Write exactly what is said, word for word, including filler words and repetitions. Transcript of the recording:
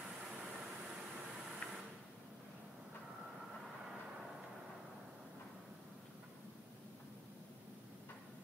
(no speech)